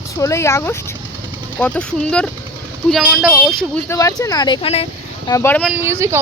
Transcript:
16ই August কত সুন্দর পূজা মণ্ডপ অবশ্যই বুঝতে পারছেন। আর এখানে বর্মন মিউজিক।